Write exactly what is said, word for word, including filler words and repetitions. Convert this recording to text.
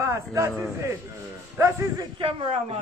That is it. That is it, cameraman.